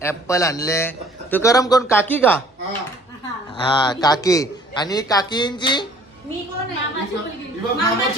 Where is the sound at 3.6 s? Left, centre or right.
Centre.